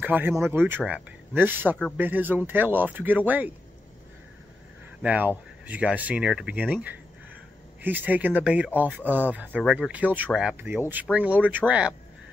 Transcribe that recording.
Caught him on a glue trap. This sucker bit his own tail off to get away. Now, as you guys seen there at the beginning, he's taking the bait off of the regular Killtrap, the old spring-loaded trap.